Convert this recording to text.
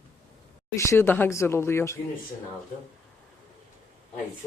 Işığı daha güzel oluyor. Gün ışığını aldım. Ay.